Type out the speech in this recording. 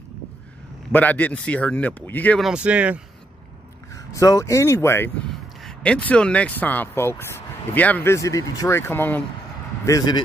But I didn't see her nipple. You get what I'm saying? So anyway, until next time, folks, if you haven't visited Detroit, come on, visit it.